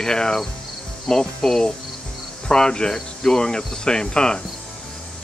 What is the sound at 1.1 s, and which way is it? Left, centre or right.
Speech, centre.